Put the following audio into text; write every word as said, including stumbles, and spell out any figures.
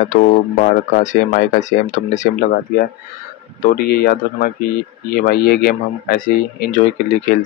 तो बाहर का सेम आएगा सेम, तुमने सेम लगा दिया है। तो ये याद रखना कि ये भाई ये गेम हम ऐसे ही इंजॉय के लिए खेलते।